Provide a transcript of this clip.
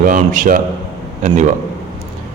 ആകാംക്ഷ എന്നിവ.